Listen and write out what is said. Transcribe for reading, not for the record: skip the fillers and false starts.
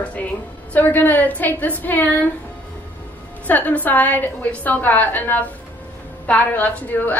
Thing. So we're gonna take this pan, set them aside. We've still got enough batter left to do.